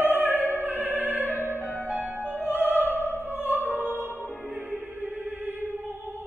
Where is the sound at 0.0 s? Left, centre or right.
Right.